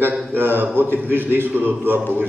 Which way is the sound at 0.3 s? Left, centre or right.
Right.